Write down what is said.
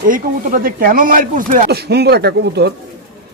এই কবুতরটা যে কেন মায়ের পড়ছে, এত সুন্দর একটা কবুতর।